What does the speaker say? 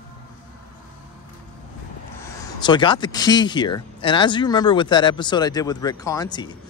So I got the key here, and as you remember with that episode I did with Rick Conti,